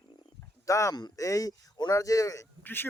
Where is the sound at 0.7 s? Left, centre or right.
Left.